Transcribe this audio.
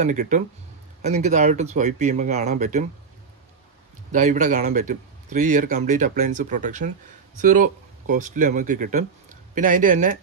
തന്നെ കിട്ടും. അത് നിങ്ങൾക്ക് താഴോട്ട് സ്വൈപ്പ് ചെയ്യുമ്പോൾ കാണാൻ പറ്റും. ഇതാ ഇവിടെ കാണാൻ പറ്റും, 3 year complete appliance protection zero കോസ്റ്റിൽ നമുക്ക് കിട്ടും. പിന്നെ അതിന്റെ തന്നെ.